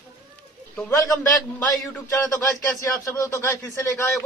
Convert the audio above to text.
तो welcome back my YouTube channel. तो guys कैसे आप सब लोग? तो गाइस फिर से लेकर आए।